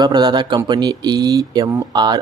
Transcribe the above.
प्रदाता company EMRI।